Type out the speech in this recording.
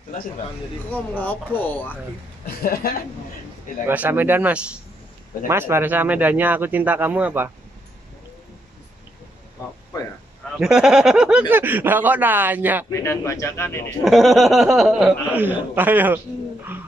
Jelasin, Pak. Kok ngomong apa? Bahasa Medan, Mas. Mas, bahasa Medannya aku cinta kamu apa? Apa ya? Lah kok nanya? Medan bacakan ini. Ayo.